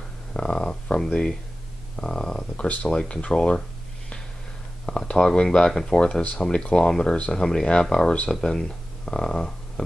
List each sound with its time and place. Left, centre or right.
0.3 s a sound: centre
2.0 s speech: centre
4.8 s speech: centre